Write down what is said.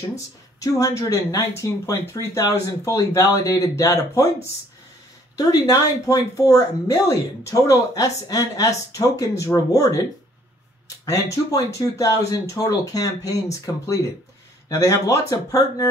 219.3 thousand fully validated data points, 39.4 million total SNS tokens rewarded, and 2.2 thousand total campaigns completed. Now they have lots of partners.